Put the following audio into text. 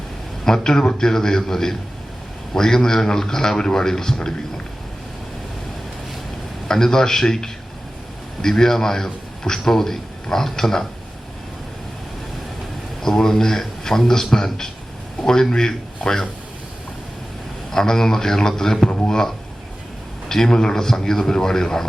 മറ്റൊരു പ്രത്യേകത എന്ന നിലയിൽ വൈകുന്നേരങ്ങളിൽ കലാപരിപാടികൾ സംഘടിപ്പിക്കുന്നുണ്ട്. അനിത ഷെയ്ഖ്, ദിവ്യ നായർ, പുഷ്പവതി, പ്രാർത്ഥന, അതുപോലെ തന്നെ fungus band, ONV choir അടങ്ങുന്ന കേരളത്തിലെ പ്രമുഖ ടീമുകളുടെ സംഗീത പരിപാടികളാണ്.